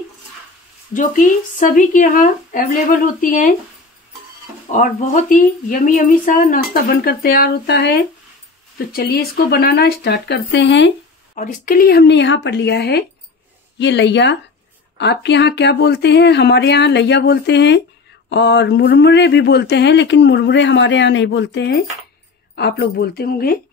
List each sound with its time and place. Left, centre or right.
0.9 s a woman's voice: left
4.6 s a woman's voice: left
11.3 s a woman's voice: left